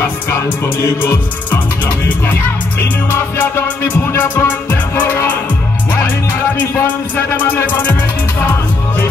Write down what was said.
Rascal from Lagos down to Jamaica. Me new mafia done, me put them on, them go run. Why me got me fun, me say them a live on the ready song.